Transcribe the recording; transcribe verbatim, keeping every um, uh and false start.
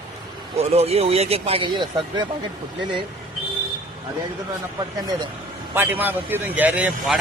बोलो ये एक एक पाकिट, ये सगळे पाकिट फुटलेले. अरे, याच्यातून पटकन द्या पाठीमाग, तिथून घ्या रे, फोडा.